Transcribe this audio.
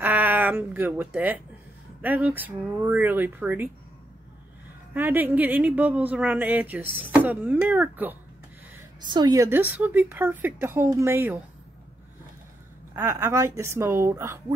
I'm good with that. That looks really pretty. I didn't get any bubbles around the edges. It's a miracle. So yeah, this would be perfect to hold mail. I like this mold. Oh,